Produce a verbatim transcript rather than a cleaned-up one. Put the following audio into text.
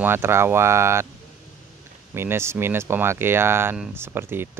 Semua terawat, minus-minus pemakaian seperti itu.